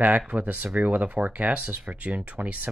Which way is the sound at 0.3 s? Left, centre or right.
Right.